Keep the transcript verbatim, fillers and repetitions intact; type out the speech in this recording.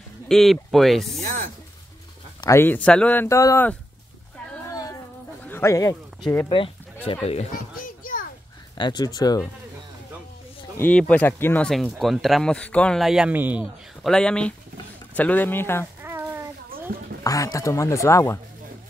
Y pues ahí, saluden todos. Ay, ay, ay, Chepe, Chepe, digo. Ah, Chucho. Y pues aquí nos encontramos con la Yami. Hola, Yami. Salude, mi hija. Ah, está tomando su agua.